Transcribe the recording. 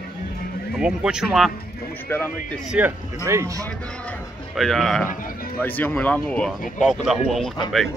Então vamos continuar. Vamos esperar anoitecer de vez. Nós íamos lá no palco da Rua 1 também.